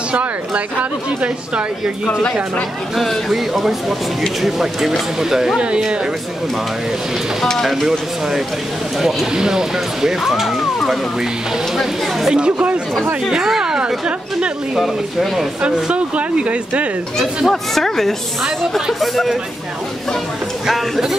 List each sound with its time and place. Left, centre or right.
3.3 s speech: centre
9.0 s speech: centre
12.3 s speech: right
13.3 s a sound: centre
14.8 s speech: centre
15.6 s speech: right
17.5 s speech: centre
20.6 s speech: centre